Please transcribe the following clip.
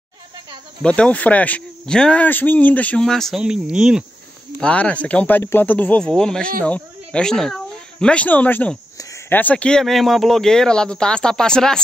Botei um fresh. Gente, menino, deixa arrumação, menino. Para, isso aqui é um pé de planta do vovô, não mexe não. Mexe não. Não mexe não, mexe não. Essa aqui é minha irmã blogueira lá do Tasso, tá passando.